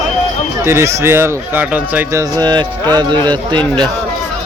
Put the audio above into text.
30 Real carton চাইতেছে, একটা দুইটা তিনটা।